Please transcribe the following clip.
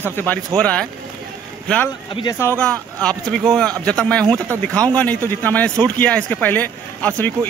हिसाब से बारिश हो रहा है। फिलहाल अभी जैसा होगा आप सभी को, अब जब तक मैं हूँ तब तक दिखाऊंगा, नहीं तो जितना मैंने शूट किया है इसके पहले आप सभी को।